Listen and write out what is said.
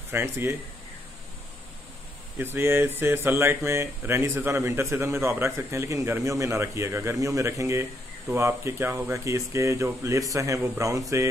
Friends ये, इसलिए इससे सनलाइट में रेनी सीजन और विंटर सीजन में तो आप रख सकते हैं, लेकिन गर्मियों में ना रखिएगा। गर्मियों में रखेंगे तो आपके क्या होगा कि इसके जो लिप्स हैं वो ब्राउन से।